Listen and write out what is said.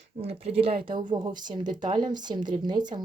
Приділяйте увагу всім деталям, всім дрібницям.